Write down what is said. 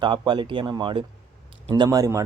Top குவாலிட்டியான மாடு. இந்த மாதிரி மாடு.